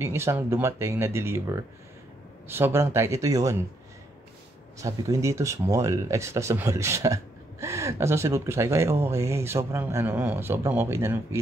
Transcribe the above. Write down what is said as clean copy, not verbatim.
Yung isang dumating na deliver, sobrang tight. Ito yun. Sabi ko, hindi ito small. Extra small siya. Tapos nung sinuot ko, sabi ko, ay okay. Sobrang okay na ng fit.